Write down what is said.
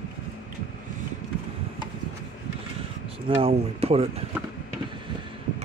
So now when we put it